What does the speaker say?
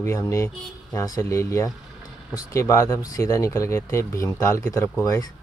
भी हमने यहाँ से ले लिया। उसके बाद हम सीधा निकल गए थे भीमताल की तरफ को गाइस।